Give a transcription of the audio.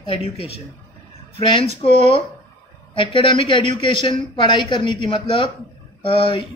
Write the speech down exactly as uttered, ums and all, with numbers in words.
Education. Franz को academic education पढ़ाई करनी थी, मतलब।